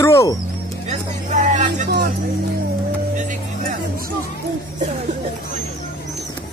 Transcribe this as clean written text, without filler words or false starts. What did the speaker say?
Ro.